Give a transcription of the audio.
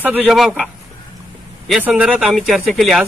दुजाभाव का, या संदर्भात आम्ही चर्चा केली आज.